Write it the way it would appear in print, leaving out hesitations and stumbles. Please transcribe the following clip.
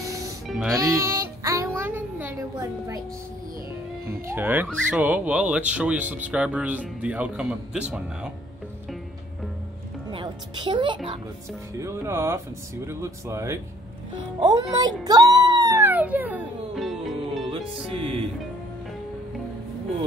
Maddie. And I want another one right here. Okay, so, well, let's show your subscribers the outcome of this one now. Now let's peel it off. Let's peel it off and see what it looks like. Oh my god! Oh, let's see. Whoa.